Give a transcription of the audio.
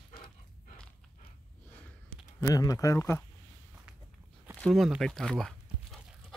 ね、ほんなら帰ろうか。車の中行ってあるわ。